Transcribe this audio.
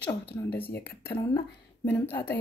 ነው እንደዚህ የቀጠነውና ምንም ጣጣ።